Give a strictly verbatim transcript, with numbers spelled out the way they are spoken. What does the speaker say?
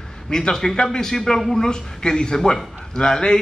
Mientras que en cambio hay siempre algunos que dicen, bueno, la ley.